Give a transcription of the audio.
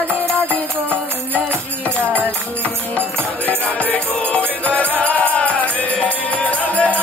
Radhe Govinda Shri Radhe. Radhe Radhe Govinda Radhe.